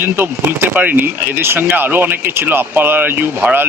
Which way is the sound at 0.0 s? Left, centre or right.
Right.